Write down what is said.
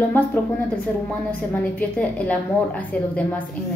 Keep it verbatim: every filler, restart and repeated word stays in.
Lo más profundo del ser humano se manifiesta el amor hacia los demás en